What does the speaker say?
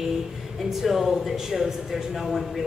Until it shows that there's no one really.